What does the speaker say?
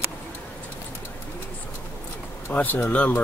Watching a number.